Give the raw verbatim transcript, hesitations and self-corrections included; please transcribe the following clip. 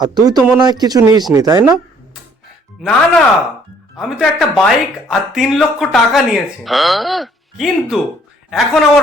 আর তুই তো মনে হয় কিছু নিসনি, তাই না? না না, আমি তো একটা বাইক আর তিন লক্ষ টাকা নিয়েছি, কিন্তু এখন আমার।